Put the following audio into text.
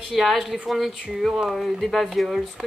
Maquillage, les fournitures, des bavioles, ce que